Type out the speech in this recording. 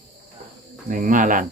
หนึ่งมาล้าน